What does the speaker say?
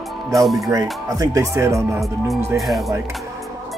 That would be great. I think they said on the news they had like